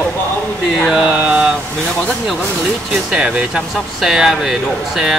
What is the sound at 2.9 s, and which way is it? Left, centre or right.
Speech, centre.